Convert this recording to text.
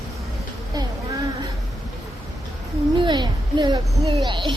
แต่ว่า เหนื่อยอะเหนื่อยแบบเหนื่อย